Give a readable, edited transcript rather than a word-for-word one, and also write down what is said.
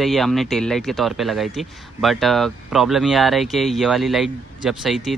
ये हमने tail light के तौर पे लगाई थी, बट प्रॉब्लम ये आ रहा है कि ये वाली लाइट जब सही थी।